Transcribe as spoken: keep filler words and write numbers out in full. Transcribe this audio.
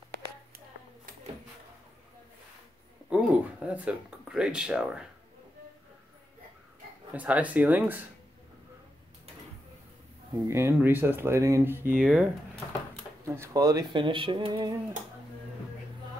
Ooh, that's a great shower. Nice high ceilings. Again, recessed lighting in here. Nice quality finishing.